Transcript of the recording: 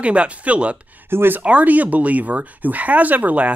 About Philip, who is already a believer, who has everlasting